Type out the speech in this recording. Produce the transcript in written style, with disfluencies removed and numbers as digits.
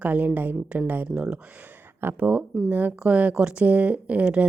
കളി ഉണ്ടായിട്ടുണ്ടായിരുന്നുള്ളൂ. അപ്പോൾ കുറച്ച്.